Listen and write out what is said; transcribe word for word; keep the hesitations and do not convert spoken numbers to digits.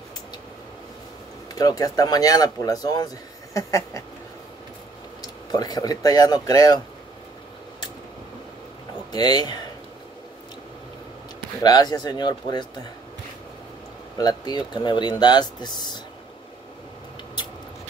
Creo que hasta mañana por las once. Porque ahorita ya no creo. Ok. Gracias, Señor, por este platillo que me brindaste.